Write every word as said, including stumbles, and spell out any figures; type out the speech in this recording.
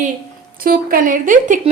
Soup అనేది thickness.